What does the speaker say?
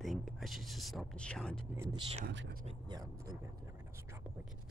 Think I should just stop this challenge and end this challenge, guys. Like, yeah, I'm literally gonna do that right now. So drop a like.